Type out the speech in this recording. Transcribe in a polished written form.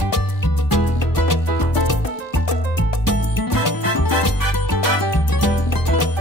(no speech)